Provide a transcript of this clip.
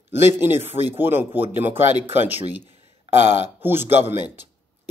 Live in a free, quote-unquote, democratic country whose government